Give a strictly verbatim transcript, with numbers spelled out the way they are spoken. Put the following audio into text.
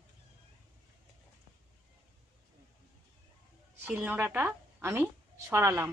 শিলনোড়াটা আমি সরালাম।